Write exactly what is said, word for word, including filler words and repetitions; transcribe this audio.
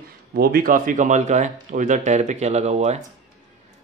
वो भी काफ़ी कमाल का है। और इधर टायर पे क्या लगा हुआ है।